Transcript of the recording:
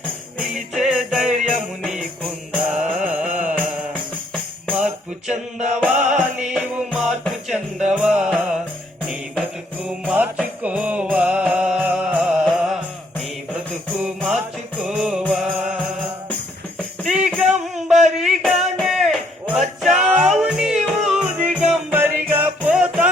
నిలిచే ధైర్యము నీకుందా? మార్పు చెందవా, నీవు మార్పు చెందవా? నీ బ్రతుకు మార్చుకోవా, నీ బ్రతుకు మార్చుకోవా. దిగంబరిగానే వచ్చావు నీవు, దిగంబరిగా పోతా.